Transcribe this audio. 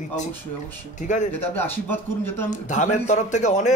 অবশ্যই অবশ্যই, ঠিক আছে, যাতে আপনি আশীর্বাদ করুন, যাতে আমি ধামের তরফ থেকে অনেক।